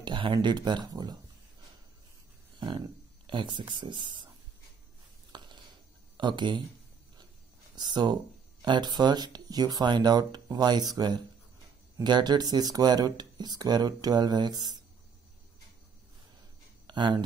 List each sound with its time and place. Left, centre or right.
0.0 s speech: centre
3.3 s speech: centre
5.3 s a sound: centre
6.1 s speech: centre
7.7 s speech: centre
16.8 s a sound: centre